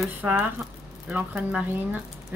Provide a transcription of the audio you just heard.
Le fard, l'encre de marine,